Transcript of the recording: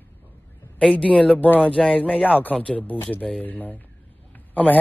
AD and LeBron James, man, y'all come to the Boosie Badazz, man. I'm a